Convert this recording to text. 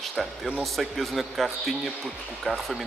Bastante. Eu não sei que gasolina que o carro tinha, porque o carro foi-me